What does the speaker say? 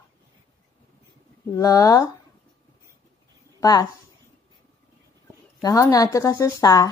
Lebas。然后呢，这个是沙。